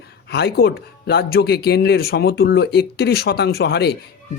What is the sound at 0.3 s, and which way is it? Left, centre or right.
A man's voice, left.